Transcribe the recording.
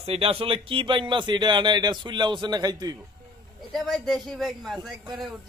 এটা আসলে কি বাইং মাছ? এটা আনা, এটা সুইল্লা হোসেন খাইতে হইব। এটা ভাই দেশি বাইং মাছ, একবারে।